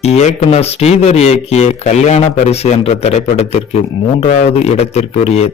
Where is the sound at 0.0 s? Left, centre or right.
Left.